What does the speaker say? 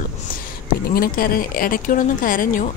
പിന്നെ ഇങ്ങനെ ഇടയ്ക്കൂടെ ഒന്ന് കരഞ്ഞു.